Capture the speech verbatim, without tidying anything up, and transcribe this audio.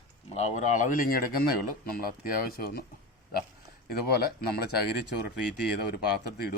നമ്മൾ ആ ഒരു അളവിൽ ഇങ്ങ് എടുക്കുന്നേ ഉള്ളൂ. നമ്മൾ അത്യാവശ്യം ഒന്ന് ഇതാ ഇതുപോലെ നമ്മൾ ചകിരിച്ചോറ് ട്രീറ്റ് ചെയ്ത ഒരു പാത്രത്തിൽ ഇടുക.